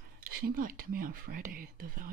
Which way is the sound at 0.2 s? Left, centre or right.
Right.